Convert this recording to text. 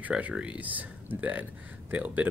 Treasuries. Then they'll bid.